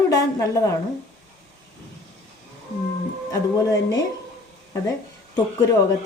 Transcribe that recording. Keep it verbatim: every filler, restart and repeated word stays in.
ഇടാൻ നല്ലതാണ്. അതുപോലെ തന്നെ അത് ത്വക്ക് രോഗ.